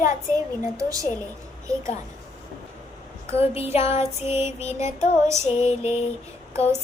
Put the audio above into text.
कबीराचे विणतो शेले हे गाणं. कबीराचे विणतो शेले.